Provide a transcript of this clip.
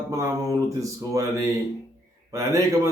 ఆత్మనామములు తీసుకోవాలని మరి అనేక మంది.